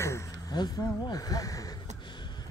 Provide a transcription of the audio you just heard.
That's not what.